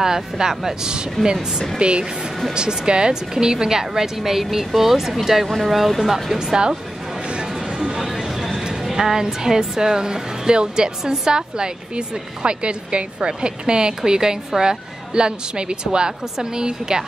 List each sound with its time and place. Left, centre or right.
0.0 s a woman's voice: centre
1.8 s a woman's voice: right; by 6.4 s centre
6.4 s speech: right
8.0 s a sound: centre
8.9 s speech: centre